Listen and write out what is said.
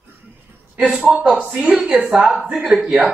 इसको तफसील के साथ जिक्र किया।